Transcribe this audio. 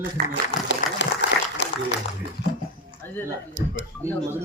ನೀನು.